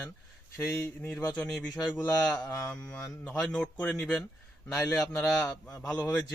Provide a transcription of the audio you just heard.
সেই নির্বাচনী বিষয়গুলা হয় নোট করে নেবেন, নাইলে আপনারা ভালোভাবে।